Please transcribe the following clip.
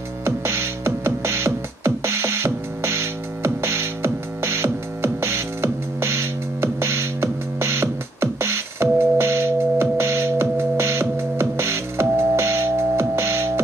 (no speech)